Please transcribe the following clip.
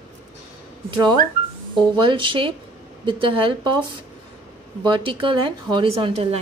Draw oval shape with the help of vertical and horizontal lines.